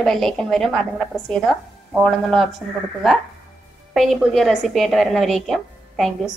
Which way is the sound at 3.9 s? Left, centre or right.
Centre.